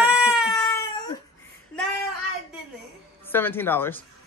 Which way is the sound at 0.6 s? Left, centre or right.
Centre.